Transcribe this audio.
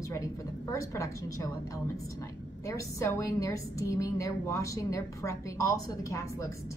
Ready for the first production show of Elements tonight. They're sewing, they're steaming, they're washing, they're prepping. Also, the cast looks